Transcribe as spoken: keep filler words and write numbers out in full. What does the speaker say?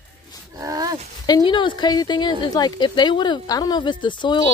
And you know what's crazy thing is, is like if they would have, I don't know if it's the soil.